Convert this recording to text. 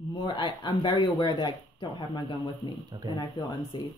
I'm very aware that I don't have my gun with me, and I feel unsafe.